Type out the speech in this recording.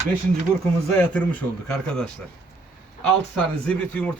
Beşinci gurkumuzu da yatırmış olduk arkadaşlar. 6 tane zibrit yumurta.